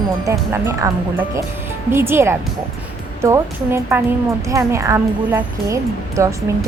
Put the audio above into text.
মধ্যে এখন আমি আমগুলোকে ভিজিয়ে রাখবো। তো চুনের পানির মধ্যে আমি আমগুলাকে 10 মিনিটের।